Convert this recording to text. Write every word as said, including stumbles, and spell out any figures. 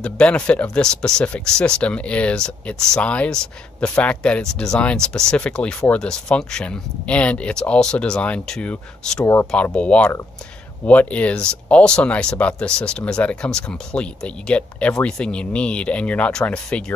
The benefit of this specific system is its size, the fact that it's designed specifically for this function, and it's also designed to store potable water. What is also nice about this system is that it comes complete, that you get everything you need and you're not trying to figure